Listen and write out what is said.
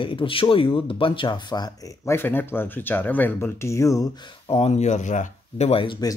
It will show you the bunch of Wi-Fi networks which are available to you on your device based.